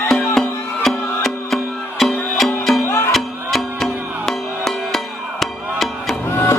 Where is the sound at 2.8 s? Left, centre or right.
Left.